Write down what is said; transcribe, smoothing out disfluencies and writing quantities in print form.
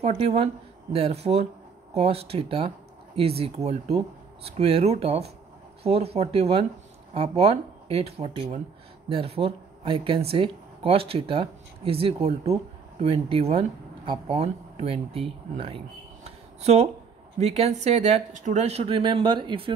41. Therefore cos theta is equal to square root of 441 upon 841. Therefore I can say cos theta is equal to 21 upon 29. So we can say that students should remember, if you